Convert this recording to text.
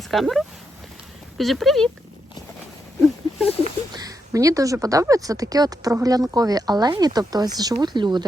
З камеру? Кажи привіт. Мені дуже подобаються такі от прогулянкові алеї, тобто ось живуть люди.